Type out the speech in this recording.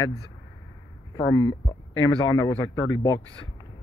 Ads from Amazon that was like 30 bucks.